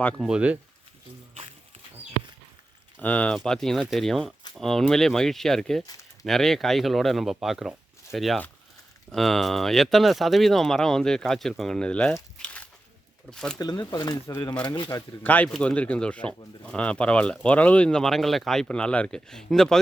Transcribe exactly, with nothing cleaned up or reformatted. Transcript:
பார்க்கும்போது பார்த்தீங்கன்னா தெரியும். உண்மையிலேயே மகிழ்ச்சியாக இருக்குது. நிறைய காய்களோடு நம்ம பார்க்குறோம். சரியா? எத்தனை சதவீதம் மரம் வந்து காய்ச்சிருக்கோங்க இதில்? ஒரு பத்துலேருந்து பதினஞ்சு சதவீத மரங்கள் காய்ச்சிருக்கு. காய்ப்புக்கு வந்திருக்கு இந்த வருஷம். பரவாயில்ல, ஓரளவு இந்த மரங்களில் காய்ப்பு நல்லா இருக்குது. இந்த பகுதி.